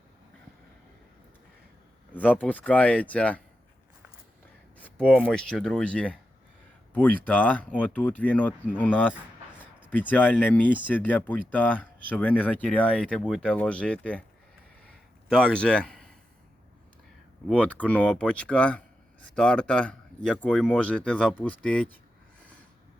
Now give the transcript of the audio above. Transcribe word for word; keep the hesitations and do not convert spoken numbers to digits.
Запускається з помощью, друзі, пульта. Отут він от у нас спеціальне місце для пульта, що ви не затеряєте, будете ложити. Також от кнопочка старта, якою можете запустити.